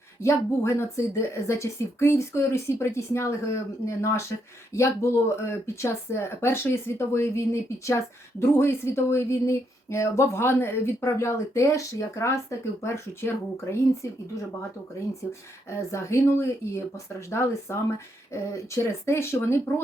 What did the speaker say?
Як був геноцид за часів Київської Русі, притісняли наших, як було під час Першої світової війни, під час Другої світової війни, в Афган відправляли теж якраз таки в першу чергу українців, і дуже багато українців загинули і постраждали саме через те, що вони просто.